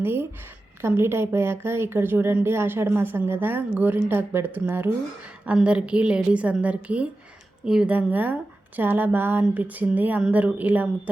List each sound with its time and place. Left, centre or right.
0.0 s a woman's voice: right
5.5 s a woman's voice: centre
7.9 s a woman's voice: right